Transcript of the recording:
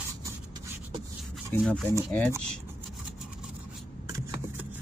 Clean up any edge.